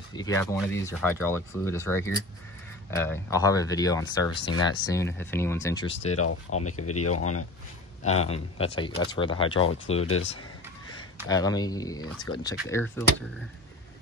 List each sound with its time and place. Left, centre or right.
0.1 s speech: centre
6.1 s speech: left
8.3 s speech: centre
9.9 s speech: left
11.2 s speech: centre